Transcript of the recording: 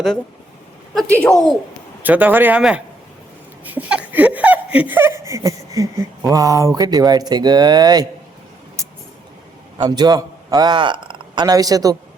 તો. નથી જોવું. જો તો ખરી સામે. વાવ, કેટલી વાઈટ થઈ ગઈ. આમ જો, હવે આના વિશે તું.